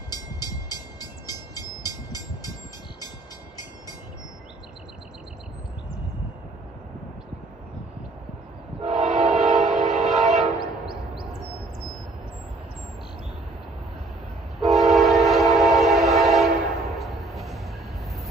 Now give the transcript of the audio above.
(no speech)